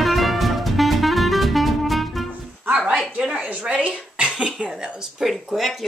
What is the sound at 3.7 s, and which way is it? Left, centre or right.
Music, right.